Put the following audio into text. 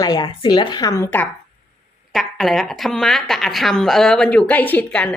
อะไรอะศีลธรรมกับ อะไรอะธรรมะกับอธรรมมันอยู่ใกล้ชิดกัน